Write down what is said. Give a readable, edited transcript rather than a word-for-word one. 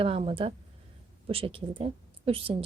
Devamı da bu şekilde 3 zincir.